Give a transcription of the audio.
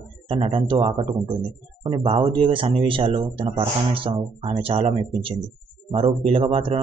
తన నటనతో ఆకట్టుకుంటుంది. కొన్ని భావోద్వేగ సన్నివేశాల్లో తన పర్ఫార్మెన్స్తో ఆమె చాలా మెప్పించింది. మరో కీలక పాత్రలో.